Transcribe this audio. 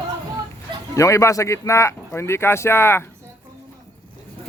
Yung iba sa gitna, kung hindi kasya.